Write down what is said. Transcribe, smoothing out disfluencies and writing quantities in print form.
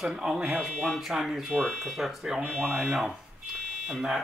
Only has one Chinese word because that's the only one I know, and that